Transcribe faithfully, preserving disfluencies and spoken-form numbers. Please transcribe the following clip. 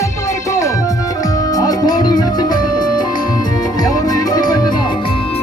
వరకు ఆ తోడు విడిచిపెట్టదు. ఎవరు విడిచిపెట్టినా.